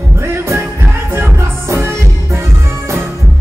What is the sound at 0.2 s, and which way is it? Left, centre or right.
Music, right.